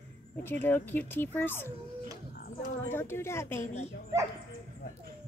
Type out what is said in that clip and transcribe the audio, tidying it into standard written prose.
With your little cute teethers. Oh, don't do that, baby.